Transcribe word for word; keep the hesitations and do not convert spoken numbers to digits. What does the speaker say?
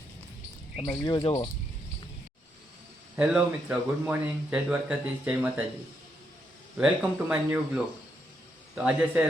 તમે વ્યૂ જુઓ. હેલો મિત્રો, ગુડ મોર્નિંગ, જય દ્વારકાધીશ, જય માતાજી. Welcome to my new vlog. તો આજે છે.